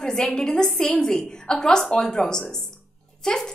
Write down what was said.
Presented in the same way across all browsers. Fifth,